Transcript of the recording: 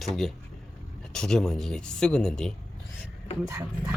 두 개. 두 개만 이게 쓰겠는데. 그럼 다.